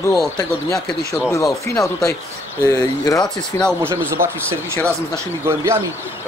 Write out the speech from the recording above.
Było tego dnia, kiedy się odbywał finał. Tutaj relację z finału możemy zobaczyć w serwisie razem z naszymi gołębiami.